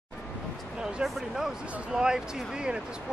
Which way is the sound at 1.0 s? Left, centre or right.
Centre.